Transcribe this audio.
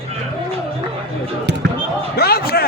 Dobrze!